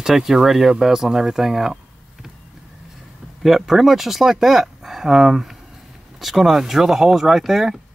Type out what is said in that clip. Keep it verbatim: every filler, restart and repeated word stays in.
Take your radio bezel and everything out. Yeah, pretty much just like that. Um, just gonna drill the holes right there.